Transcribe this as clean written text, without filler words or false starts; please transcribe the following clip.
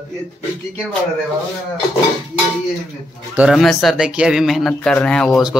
ये chicken powder है बाबा, ये है। तो रमेश सर देखिए अभी मेहनत कर रहे हैं, वो उसको।